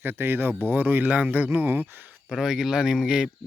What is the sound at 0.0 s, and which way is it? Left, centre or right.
Speech, right.